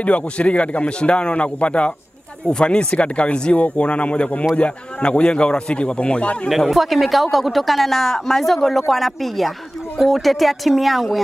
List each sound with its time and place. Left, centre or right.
0.0 s a man's voice: left
6.7 s speech: centre